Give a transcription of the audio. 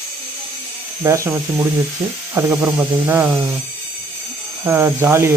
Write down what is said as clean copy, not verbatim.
Fashion வச்சு முடிஞ்சிருச்சு. அதுக்கப்புறம் பார்த்திங்கன்னா ஜாலி.